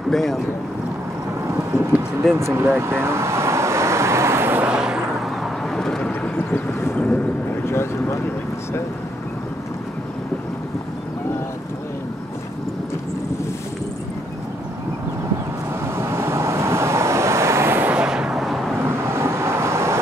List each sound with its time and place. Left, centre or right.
0.1 s speech: centre
2.3 s vehicle: right
4.6 s vehicle: centre
5.8 s vehicle: centre
6.3 s vehicle: left
16.0 s vehicle: right
17.9 s artillery fire: centre
18.9 s vehicle: right